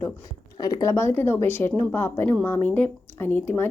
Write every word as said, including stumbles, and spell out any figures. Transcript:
അടുക്കള ഭാഗത്ത് ദോബേഷേട്ടനും പാപ്പനും മാമീന്റെ അനിയത്തിമാരും.